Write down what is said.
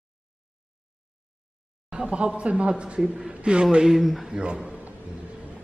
Aber Hauptsache man hat es gesehen. Ja, eben. Ja.